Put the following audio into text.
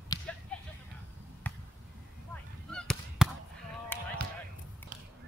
Yeah.